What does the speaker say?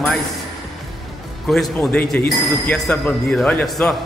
Mais correspondente a isso do que essa bandeira, olha só.